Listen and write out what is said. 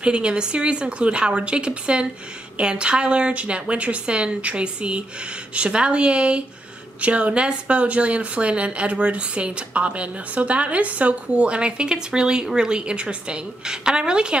In the series include Howard Jacobson, Ann Tyler, Jeanette Winterson, Tracy Chevalier, Joe Nesbo, Gillian Flynn, and Edward St. Aubyn. So that is so cool, and I think it's really, really interesting. And I really can't